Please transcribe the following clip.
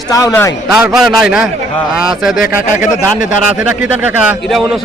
তাও নাই। তারপরে নাই না? আচ্ছা, দে কাকা কিন্তু ধান নিয়ে দাঁড়া আছে। এটা কি ধান কাকা? এটা।